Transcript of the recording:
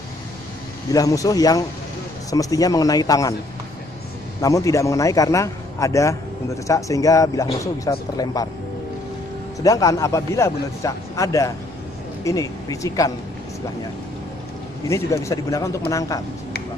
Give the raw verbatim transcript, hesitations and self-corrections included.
Bilah musuh yang semestinya mengenai tangan, namun tidak mengenai karena ada buntut cecak sehingga bilah musuh bisa terlempar. Sedangkan apabila buntut cecak ada ini ricikan istilahnya, ini juga bisa digunakan untuk menangkap.